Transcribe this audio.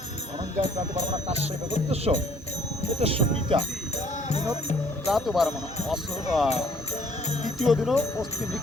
ধনঞ্জয় প্রাত বর্মণ কাশ্যপ গোত্রস্য এতস্য পিতা বিনোদ প্রাত বর্মণ তৃতীয় দিন অস্থি।